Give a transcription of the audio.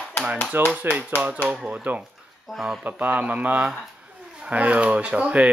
满周岁抓周活动，啊，爸爸妈妈还有小佩。